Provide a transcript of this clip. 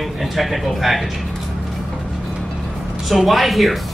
and technical packaging. So why here?